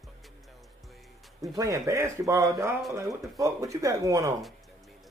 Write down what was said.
We playing basketball, dog. Like, what the fuck? What you got going on?